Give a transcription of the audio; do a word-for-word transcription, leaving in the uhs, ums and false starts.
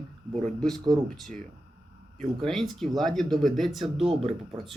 боротьби з корупцією. І українській владі доведеться добре попрацювати.